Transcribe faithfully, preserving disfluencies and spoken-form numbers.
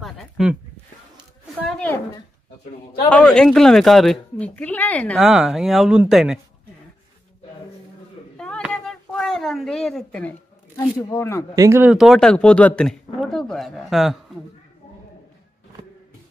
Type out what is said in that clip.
ಹ್ಮ್ ಎಂಕಲ್ನವೇ car. ಹಾ, ಅವಳು ಉಂತಾನೆ. ಎಂಕಲ್ ತೋಟಾಗ ಪೋದು ಬತ್ತೀನಿ. ಹಾ.